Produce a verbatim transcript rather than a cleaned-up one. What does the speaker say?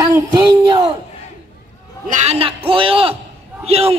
Ang senior na anak ko yung.